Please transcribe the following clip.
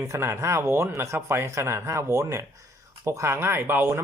ขนาด 5 โวลต์นะครับ ไฟขนาด 5 โวลต์เนี่ย พกพาง่ายเบาน้ำ